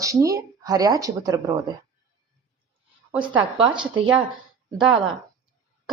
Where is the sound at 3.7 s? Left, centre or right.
Centre.